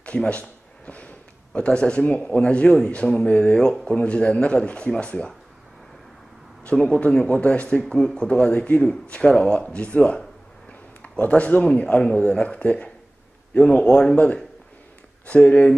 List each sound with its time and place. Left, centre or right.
0.0 s speech: left
6.7 s a man's voice: left